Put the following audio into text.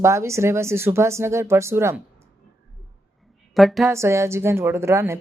22, રહેવાસી સુભાષનગર, પરશુરામ ભઠ્ઠા, સયાજીગંજ, વડોદરાને.